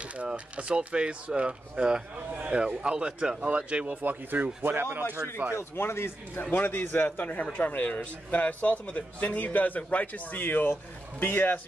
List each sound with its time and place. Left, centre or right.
0.6 s speech: right
4.0 s speech: right
5.5 s a man's voice: left
6.4 s speech: left
7.4 s speech: left
10.4 s speech: left